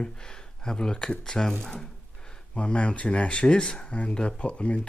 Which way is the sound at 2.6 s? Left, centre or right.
Left.